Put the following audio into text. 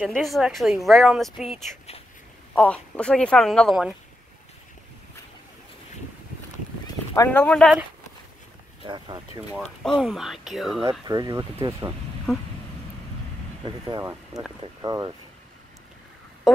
And this is actually rare on this beach. Oh, looks like he found another one. Find another one, Dad? Yeah, I found two more. Oh my god. Isn't that pretty? Look at this one. Huh? Look at that one. Look at the colors.